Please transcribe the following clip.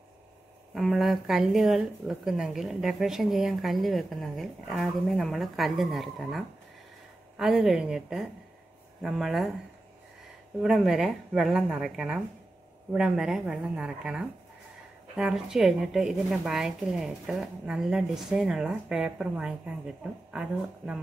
നമ്മൾ കല്ലുകൾ വെക്കുന്നെങ്കിൽ, ഡെക്കറേഷൻ ചെയ്യാൻ കല്ല് വെക്കുന്നെങ്കിൽ ആദ്യമേ നമ്മൾ കല്ല് നിരത്തണം. അത് കഴിഞ്ഞിട്ട് നമ്മൾ ഇവിടം വരെ വെള്ളം നിറയ്ക്കണം. ഇവിടം വരെ വെള്ളം നിറയ്ക്കണം. നിറച്ച് കഴിഞ്ഞിട്ട് ഇതിന്റെ ബാക്കിലായിട്ട് നല്ല ഡിസൈനുള്ള പേപ്പർ വാങ്ങിക്കാൻ കിട്ടും. അത് നമ്മൾ.